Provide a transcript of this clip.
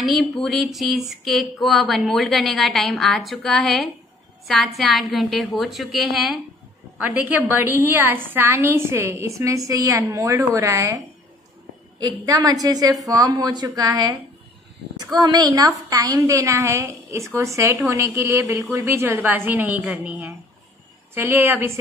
पानी पूरी cheese cake को अब अनमोल्ड करने का टाइम आ चुका है। 7 से 8 घंटे हो चुके हैं और देखिए बड़ी ही आसानी से इसमें से ये अनमोल्ड हो रहा है, एकदम अच्छे से फर्म हो चुका है। इसको हमें इनफ टाइम देना है इसको सेट होने के लिए, बिल्कुल भी जल्दबाजी नहीं करनी है। चलिए अब इसे।